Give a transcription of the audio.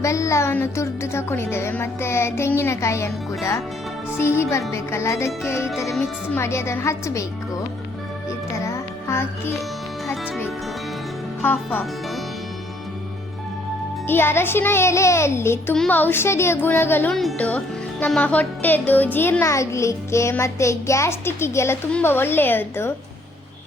ಬೆಲ್ಲವನ್ನು ತುರಿದು ತಗೊಂಡಿದ್ದೇವೆ, ಮತ್ತು ತೆಂಗಿನಕಾಯಿಯನ್ನು ಕೂಡ ಸಿಹಿ ಬರಬೇಕಲ್ಲ, ಅದಕ್ಕೆ ಈ ಥರ ಮಿಕ್ಸ್ ಮಾಡಿ ಅದನ್ನು ಹಚ್ಚಬೇಕು. ಈ ಥರ ಹಾಕಿ ಹಚ್ಚಬೇಕು, ಹಾಫ್ ಹಾಫ್. ಈ ಅರಶಿನ ಎಲೆಯಲ್ಲಿ ತುಂಬ ಔಷಧೀಯ ಗುಣಗಳುಂಟು. ನಮ್ಮ ಹೊಟ್ಟೆದು ಜೀರ್ಣ ಆಗಲಿಕ್ಕೆ ಮತ್ತು ಗ್ಯಾಸ್ಟ್ರಿಕ್ಕಿಗೆಲ್ಲ ತುಂಬ ಒಳ್ಳೆಯದು.